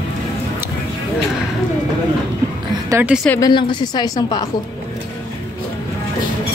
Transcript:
37 lang kasi size ng paa ko.